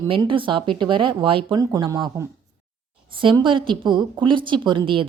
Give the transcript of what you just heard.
மென்று சாப்பிட்டு வர வாய்ப்புண் குணமாகும். செம்பருத்தி பூ குளிர்ச்சி பொருந்தியது.